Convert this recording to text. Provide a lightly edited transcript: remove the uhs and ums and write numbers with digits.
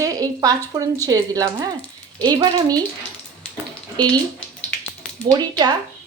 এই পাঁচ ফোড়ন ছেড়ে দিলাম। হ্যাঁ, এইবার আমি এই বড়িটা।